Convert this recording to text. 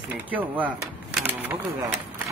ね、今日は僕が。